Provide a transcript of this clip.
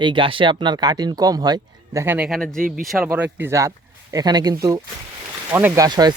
এই ঘাসে আপনার কাটিং কম হয়। দেখেন এখানে যে বিশাল বড় একটি জাত, এখানে কিন্তু অনেক ঘাস হয়েছে।